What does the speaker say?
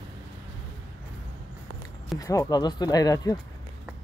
होला जस्तो लागिरहेको थियो।